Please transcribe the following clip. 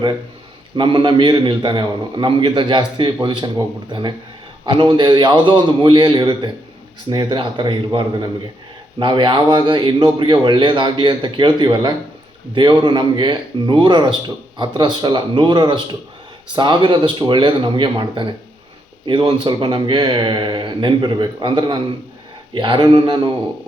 ನಮ್ಮನ್ನು ಮೀರಿ ನಿಲ್ತಾನೆ ಅವನು, ನಮಗಿಂತ ಜಾಸ್ತಿ ಪೊಸಿಷನ್ಗೆ ಹೋಗ್ಬಿಡ್ತಾನೆ ಅನ್ನೋ ಒಂದು ಯಾವುದೋ ಒಂದು ಮೂಲೆಯಲ್ಲಿ ಇರುತ್ತೆ. ಸ್ನೇಹಿತರೆ, ಆ ಥರ ಇರಬಾರ್ದು ನಮಗೆ. ನಾವು ಯಾವಾಗ ಇನ್ನೊಬ್ರಿಗೆ ಒಳ್ಳೇದಾಗಲಿ ಅಂತ ಕೇಳ್ತೀವಲ್ಲ, ದೇವರು ನಮಗೆ 100ರಷ್ಟು, 10ರಷ್ಟಲ್ಲ, 100ರಷ್ಟು, 1000ದಷ್ಟು ಒಳ್ಳೆಯದು ನಮಗೆ ಮಾಡ್ತಾನೆ. ಇದು ಒಂದು ಸ್ವಲ್ಪ ನಮಗೆ ನೆನಪಿರಬೇಕು. ಅಂದರೆ ನಾನು ಯಾರನ್ನು ನಾನು.